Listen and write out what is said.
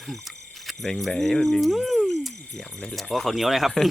เป็นไงแบบนี้ เยี่ยมเลยแหละ ขอข้าวเหนียวหน่อยครับ